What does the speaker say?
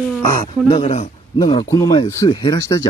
あ、だからこの前巣減らしたじゃん。